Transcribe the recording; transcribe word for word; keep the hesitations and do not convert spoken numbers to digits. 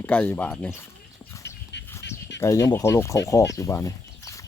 ไก่บาทนี่ ไก่ยังบอกเขาลกเขาคอกอยู่บาทนี่